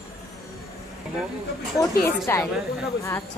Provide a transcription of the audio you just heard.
কোটি স্টাইল। আচ্ছা।